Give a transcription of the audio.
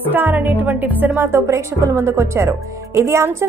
Star అనేటువంటి సినిమాతో ప్రేక్షకుల ముందుకు వచ్చారు. ఇది అంచనా.